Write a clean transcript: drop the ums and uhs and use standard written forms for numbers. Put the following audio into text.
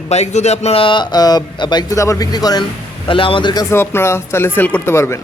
Bike যদি আবার বিক্রি করেন তাহলে আমাদের কাছেও আপনারা চাইলে সেল করতে পারবেন।